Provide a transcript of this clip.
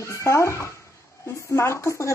البزار، نص معلقه صغيرة.